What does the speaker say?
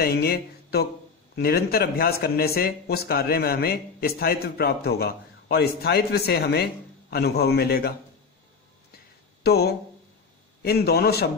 रहेंगे तो निरंतर अभ्यास करने से उस कार्य में हमें स्थायित्व प्राप्त होगा और स्थायित्व से हमें अनुभव मिलेगा। तो इन दोनों शब्दों।